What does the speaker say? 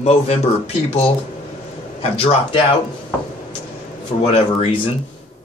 Movember people have dropped out for whatever reason.